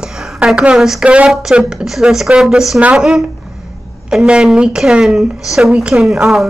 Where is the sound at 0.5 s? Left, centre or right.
Centre.